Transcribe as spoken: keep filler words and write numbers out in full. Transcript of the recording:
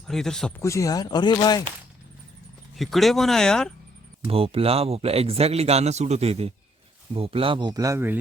अरे, इधर सब कुछ है यार. अरे भाई, इकडे पण आहे यार. भोपला भोपला, एक्झॅक्टली गाणं सूट होते इथे. भोपला भोपला वेळी.